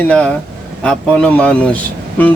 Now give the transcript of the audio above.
না আপন মানুষ।